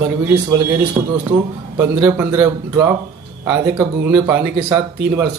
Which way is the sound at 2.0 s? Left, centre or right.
Centre.